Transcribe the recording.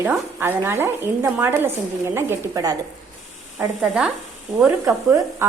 அதனால் இந்த மாடலில் செஞ்சீங்கன்னா கெட்டிப்படாது. அடுத்ததாக 1 கப்பு.